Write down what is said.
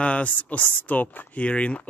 Has a stop here in